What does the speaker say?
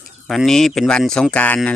วันนี้เป็นวันสงกรานต์นะ